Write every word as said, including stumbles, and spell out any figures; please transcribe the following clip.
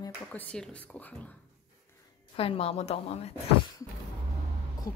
Mi je pa kosilo skuhala. Fajn mamo doma imeti.